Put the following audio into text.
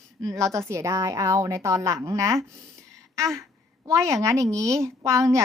เราจะเสียดายเอาในตอนหลังนะ อ่ะว่าอย่างนั้นอย่างนี้กวางเนี่ย